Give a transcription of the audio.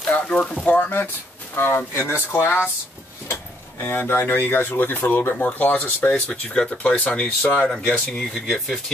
Outdoor compartment in this class. And I know you guys are looking for a little bit more closet space, but you've got the place on each side. I'm guessing you could get 15.